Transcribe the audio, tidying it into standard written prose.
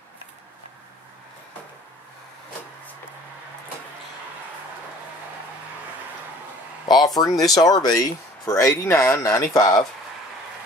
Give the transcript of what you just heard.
Offering this RV for $89.95.